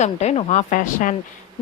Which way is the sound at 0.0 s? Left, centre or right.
Left.